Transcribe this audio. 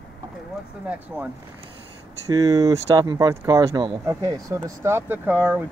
Okay, what's the next one? To stop and park the car as normal. Okay, so to stop the car, we